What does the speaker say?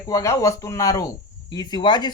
ఎక్కువగా వస్తున్నారు. ఈ శివాజీ.